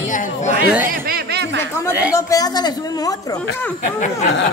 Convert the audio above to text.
Si se come otros dos pedazos, le subimos otro.